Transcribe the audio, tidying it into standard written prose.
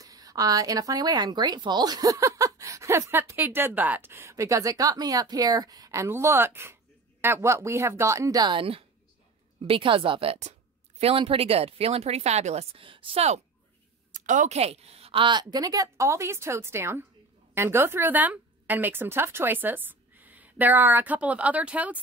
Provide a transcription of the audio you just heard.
In a funny way, I'm grateful that they did that because it got me up here, and look at what we have gotten done because of it. Feeling pretty good, feeling pretty fabulous. So, okay, gonna get all these totes down and go through them and make some tough choices. There are a couple of other totes.